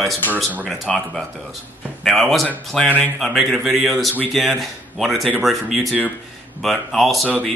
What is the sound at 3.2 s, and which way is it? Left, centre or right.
Speech, centre.